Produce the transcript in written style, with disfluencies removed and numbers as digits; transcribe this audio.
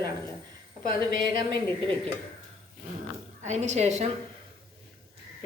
ആണല്ലോ, അപ്പോൾ അത് വേകാൻ വേണ്ടിയിട്ട് വെക്കും. അതിന് ശേഷം.